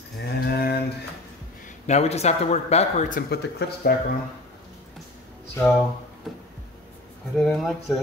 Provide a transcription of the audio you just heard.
And now we just have to work backwards and put the clips back on. So put it in like this.